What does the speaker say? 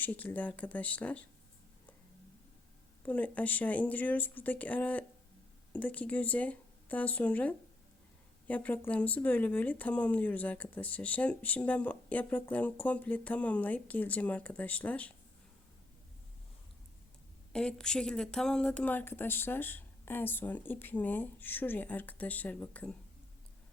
Şekilde arkadaşlar. Bunu aşağı indiriyoruz buradaki aradaki göze. Daha sonra yapraklarımızı böyle böyle tamamlıyoruz arkadaşlar. Şimdi ben bu yapraklarımı komple tamamlayıp geleceğim arkadaşlar. Evet, bu şekilde tamamladım arkadaşlar. En son ipimi şuraya arkadaşlar bakın.